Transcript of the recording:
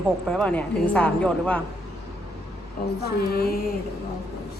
6ไปเปล่าเนี่ย ถึง3หยดหรือเปล่า โอเค เดี๋ยวรอก่อน